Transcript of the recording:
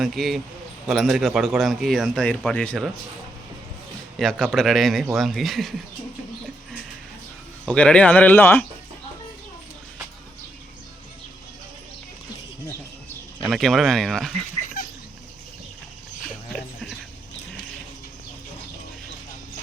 వాళ్ళందరూ ఇక్కడ పడుకోవడానికి ఇదంతా ఏర్పాటు చేశారు. ఈ అక్క అప్పుడే రెడీ అయింది పోవడానికి. ఓకే రెడీ, అందరు వెళ్దామా? వెనక కెమెరా మ్యాన్.